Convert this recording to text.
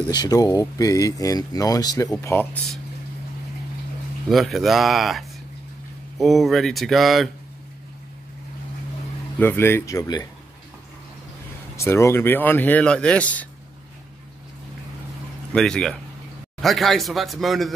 They should all be in nice little pots. Look at that. All ready to go. Lovely jubbly. So they're all going to be on here like this. Ready to go. Okay, so I've had to moan.